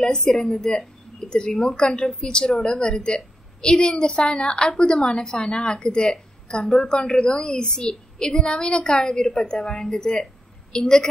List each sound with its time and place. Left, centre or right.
0.0 s a woman's voice: centre